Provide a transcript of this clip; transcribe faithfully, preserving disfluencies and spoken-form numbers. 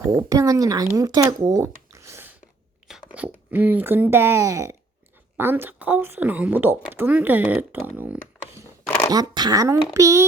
고팽이는 아닐 테고. 구, 음, 근데 반짝하우스는 아무도 없던데, 다롱. 야, 다롱피.